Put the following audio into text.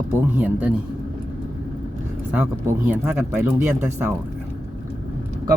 ระโปรงเหียนตัวนี้ สาวกระโปรงเหียนพากันไปโรงเรียนแต่เช้า ก็